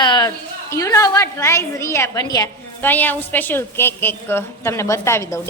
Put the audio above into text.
You know what, rice Riya Pandya. તો અહીંયા હું સ્પેશિયલ કેક એક તમને બતાવી દઉં.